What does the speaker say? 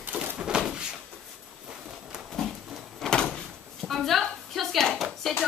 Arms up, kiyosuke. Sit.